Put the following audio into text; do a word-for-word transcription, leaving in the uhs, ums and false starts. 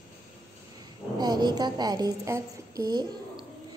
Erica Ferris F A.